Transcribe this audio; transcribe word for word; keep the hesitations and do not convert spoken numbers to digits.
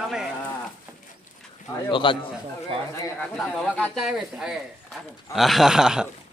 Oh, kan. Aku tak bawa kaca wis. Ayo.